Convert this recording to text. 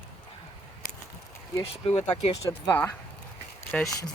Jeszcze były takie jeszcze dwa. Cześć.